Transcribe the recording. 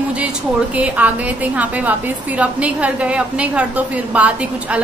मुझे छोड़ के आ गए थे यहाँ पे वापस, फिर अपने घर गए। अपने घर तो फिर बात ही कुछ अलग।